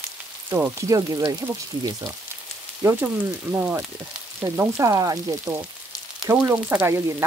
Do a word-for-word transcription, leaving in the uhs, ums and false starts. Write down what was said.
또 기력을 회복시키기 위해서 요즘 뭐 농사 이제 또 겨울 농사가 여기.